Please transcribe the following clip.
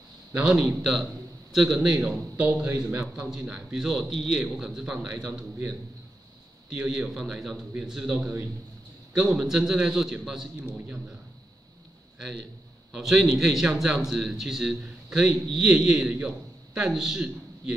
然后你的这个内容都可以怎么样放进来？比如说我第一页我可能是放哪一张图片，第二页我放哪一张图片，是不是都可以？跟我们真正在做简报是一模一样的啊。哎，好，所以你可以像这样子，其实可以一页一页的用，但是也。